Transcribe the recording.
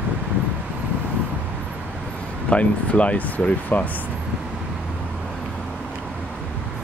Time flies very fast.